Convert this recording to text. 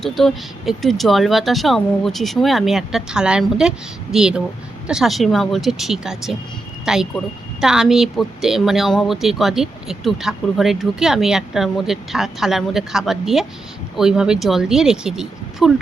অন্তত একটু জল বাতাসা অমাবস্যার সময় আমি একটা থালার মধ্যে দিয়ে দেবো। তা শাশুড়ি মা বলছে ঠিক আছে, তাই করো। তা আমি প্রত্যেক মানে অমাবতীর কদিন একটু ঠাকুর ঘরে ঢুকে আমি একটার মধ্যে থালার মধ্যে খাবার দিয়ে ওইভাবে জল দিয়ে রেখে দিই, ফুল।